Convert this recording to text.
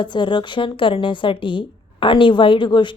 रक्षण करण्यासाठी आणि वाईट गोष्टी.